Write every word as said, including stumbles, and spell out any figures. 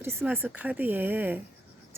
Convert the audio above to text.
크리스마스 카드에.